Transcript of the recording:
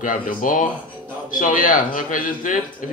Grab the ball. So yeah, like I just did. If